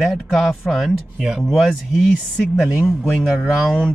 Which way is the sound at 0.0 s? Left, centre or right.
Centre.